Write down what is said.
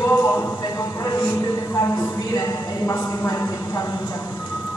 Uomo, per comprare un libro per farmi istruire, è rimasto in maniche di camicia.